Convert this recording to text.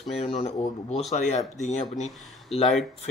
में उन्होंने और बहुत सारी ऐप दी हैं अपनी, लाइट।